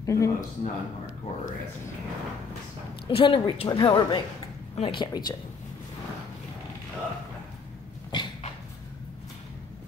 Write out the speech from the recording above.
The most non-hardcore ass. I'm trying to reach my power bank and I can't reach it.